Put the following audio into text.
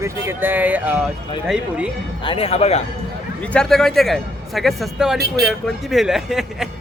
योगेशने घेतलाय दहीपुरी. आणि हा बघा, विचारतो का माहिती आहे काय, सगळ्यात स्वस्तवाली पुरी कोणती भेल आहे?